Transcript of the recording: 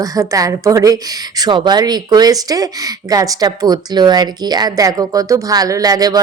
তারপরে সবার রিকোয়েস্টে গাছটা পুঁতলো আর কি। আর দেখো কত ভালো লাগে।